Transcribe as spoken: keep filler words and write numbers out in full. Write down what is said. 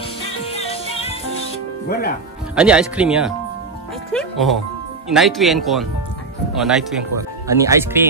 뭐라? 아니, 아이스크림이야. 아이스크림? 어. ในตู้เย็นก่อน. 어, ในตู้เย็นก่อน. 아니, 아이스크림.